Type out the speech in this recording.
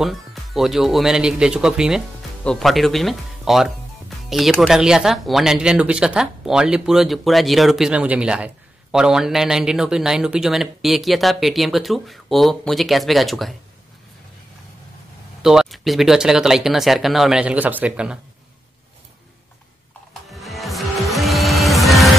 वो मैंने ले चुका हूँ फ्री में, वो 40 रुपीज़ में। और ये जो प्रोडक्ट लिया था 199 रुपीज़ का था, ओनली पूरा पूरा 0 रुपीज़ में मुझे मिला है। और 199 रुपीज़ जो मैंने पे किया था पेटीएम के थ्रू, वो मुझे कैशबैक आ चुका है। तो प्लीज़ वीडियो अच्छा लगा तो लाइक करना, शेयर करना और मेरे चैनल को सब्सक्राइब करना।